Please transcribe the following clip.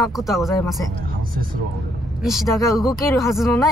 ことはございません。反省するわ俺ら。西田が動けるはずのな